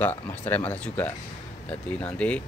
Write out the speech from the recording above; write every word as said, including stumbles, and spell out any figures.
Master rem atas juga. Jadi nanti.